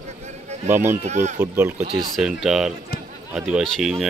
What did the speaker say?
Bamanpukur football coaching centre Adivasi.